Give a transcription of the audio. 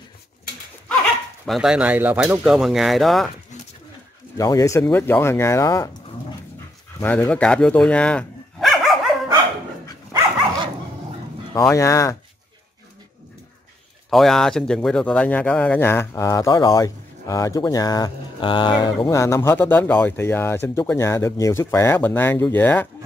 Bàn tay này là phải nấu cơm hàng ngày đó, dọn vệ sinh quét dọn hàng ngày đó. Mà đừng có cạp vô tôi nha. Thôi nha. Thôi xin dừng video tại đây nha cả nhà. Tối rồi, chúc cả nhà cũng năm hết Tết đến rồi thì xin chúc cả nhà được nhiều sức khỏe, bình an, vui vẻ.